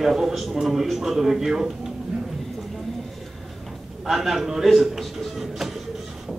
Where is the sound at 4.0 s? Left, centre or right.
Centre.